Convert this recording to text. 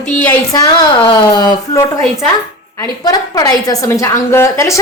ती यायचा, फ्लोट व्हायचा आणि परत पडायचं असं, म्हणजे अंग त्याला.